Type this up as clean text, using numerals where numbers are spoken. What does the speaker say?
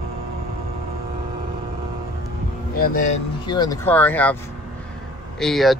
And then here in the car I have a